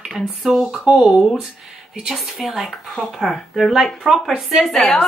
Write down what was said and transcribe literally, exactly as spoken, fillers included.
And so cold. They just feel like proper, they're like proper scissors. They are.